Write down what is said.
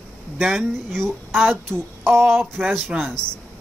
Then you add to all press runs.